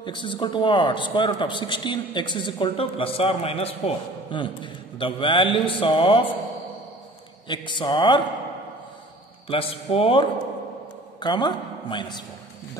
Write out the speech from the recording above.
X is equal to what? Square root of 16, x is equal to plus or minus 4. The values of x are plus 4 comma minus 4.